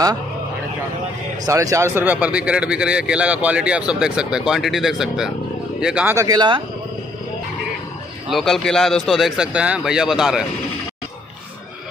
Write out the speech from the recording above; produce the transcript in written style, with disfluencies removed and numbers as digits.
हाँ, 450 रुपया प्रति क्रेट बिक रही है। केला का क्वालिटी आप सब देख सकते हैं, क्वांटिटी देख सकते हैं। ये कहाँ का केला है? लोकल केला है दोस्तों, देख सकते हैं, भैया बता रहे हैं।